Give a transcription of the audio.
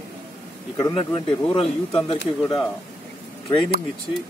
ఇక్కడ ఉన్నటువంటి rural youth అందరికీ కూడా ట్రైనింగ్ ఇచ్చి.